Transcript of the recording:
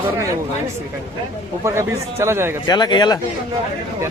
नहीं होगा इससे, ऊपर का बीज चला जाएगा. त्याला का याला?